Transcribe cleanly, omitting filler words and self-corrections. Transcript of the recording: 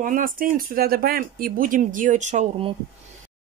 Она остынет, сюда добавим и будем делать шаурму.